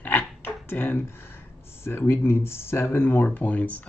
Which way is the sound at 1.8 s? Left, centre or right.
Left.